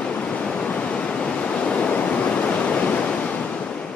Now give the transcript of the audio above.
(no speech)